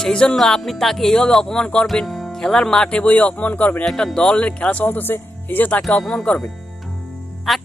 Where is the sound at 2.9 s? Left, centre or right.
Left.